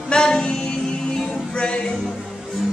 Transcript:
Many brave.